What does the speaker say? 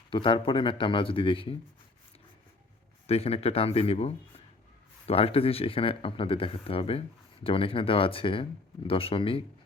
তো তারপরে ম্যাথটা আমরা যদি দেখি, তো এখানে একটা টান দিয়ে নিব। তো আরেকটা জিনিস এখানে আপনাদের দেখাতে হবে, যেমন এখানে দেওয়া আছে দশমিক।